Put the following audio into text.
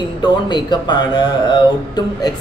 Tone makeup ആണ്, ഒട്ടും.